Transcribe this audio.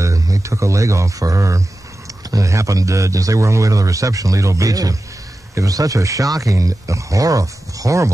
They took a leg off for her. And it happened as they were on the way to the reception, Lido Beach. Yeah. And it was such a shocking, horrible.